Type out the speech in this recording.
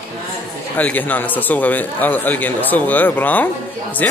ألقى هنا هسه صبغة، ألقى صبغة brown، زين.